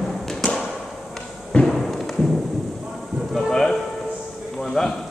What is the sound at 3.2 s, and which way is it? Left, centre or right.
Music, centre.